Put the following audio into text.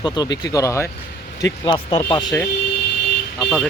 পত্র বিক্রি করা হয় ঠিক রাস্তার পাশে। আপনাদের।